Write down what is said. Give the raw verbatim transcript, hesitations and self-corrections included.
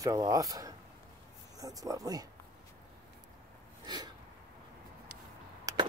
Fell off. That's lovely.